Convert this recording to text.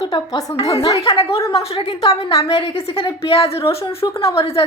অতটা পছন্দ না। এখানে গরুর মাংসটা কিন্তু আমি নামিয়ে রেখেছি। এখানে পেঁয়াজ, রসুন, শুকনো মরিচ।